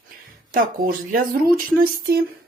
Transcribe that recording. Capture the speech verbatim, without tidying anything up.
Також для зручності.